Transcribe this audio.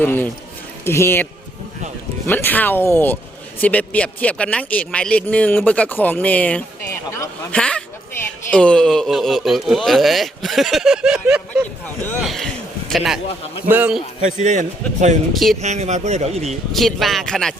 นี่เหตุมันเท่าสิไปเปรียบเทียบกับนางเอกหมายเลขหนึ่งเบิกกับของแน่ฮะเออเออเออเออเออเออเออขนาดเบิง คอยซีได้ยันคอย คิด ห้างในวัดบ่ได้ดอกอีหลี คิดว่าขนาด